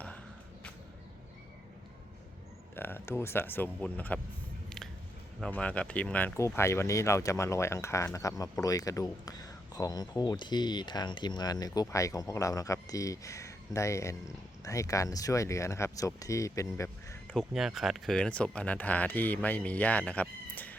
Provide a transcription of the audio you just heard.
ตู้สะสมบุญนะครับ เรามากับทีมงานกู้ภัยวันนี้เราจะมาลอยอังคารนะครับ มาโปรยกระดูกของผู้ที่ทางทีมงานหน่วยกู้ภัยของพวกเรานะครับ ที่ได้ให้การช่วยเหลือนะครับศพที่เป็นแบบทุกข์ยากขาดเขินศพอนาถาที่ไม่มีญาตินะครับ